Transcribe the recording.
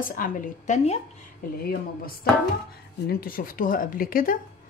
اعمل التانية اللي هي بسطرمه اللي انتوا شفتوها قبل كده.